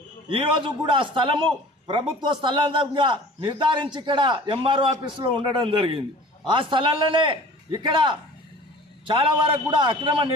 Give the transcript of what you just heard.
ఈ రోజు కూడా ఆ స్థలము ప్రభుత్వ స్థలంగా నిర్ధారించి ఇక్కడ ఎంఆర్ఓ ఆఫీసులో ఉండడం జరిగింది. ఆ స్థలంలోనే ఇక్కడ చాలా వరకు కూడా అక్రమ.